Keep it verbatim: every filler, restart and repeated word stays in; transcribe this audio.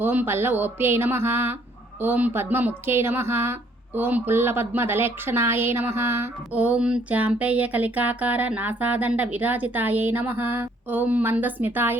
ఓం పల్లవోప్యై నమః. ఓం పద్మముఖ్యై నమః. ఓం పుల్లపద్మదలేక్షణాయై నమః. ఓం చాంపేయ కలికాకార నాసాదండ విరాజితాయై నమః. ఓం మందస్మితాయ.